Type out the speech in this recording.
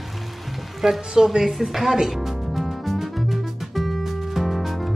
Para dissolver esses carê.